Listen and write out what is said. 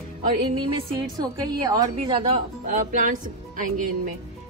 और इन्हीं में सीड्स होकर ये और भी ज्यादा प्लांट्स आएंगे इनमें।